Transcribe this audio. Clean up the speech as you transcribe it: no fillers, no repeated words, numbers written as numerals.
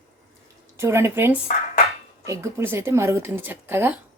చూడండి friends, egg పులుసు అయితే మరుగుతుంది చక్కగా.